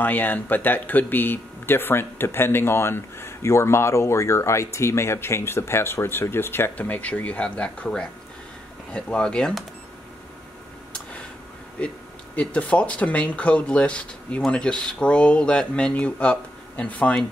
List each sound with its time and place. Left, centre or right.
0.0 s speech: left; by 9.7 s centre
11.8 s speech: centre